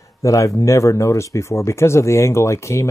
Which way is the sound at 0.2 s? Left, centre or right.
Left.